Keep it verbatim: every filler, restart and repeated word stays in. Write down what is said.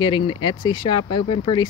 Getting the Etsy shop open pretty